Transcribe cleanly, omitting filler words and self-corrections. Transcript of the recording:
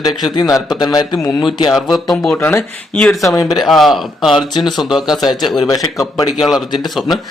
1,48,369 വോട്ടാണ് ഈ ഒരു സമയം വരെ അർജുന് സ്വന്തമാക്കാൻ സാധിച്ചത്. ഒരുപക്ഷെ കപ്പടിക്കാനുള്ള അർജുന്റെ സ്വപ്നം.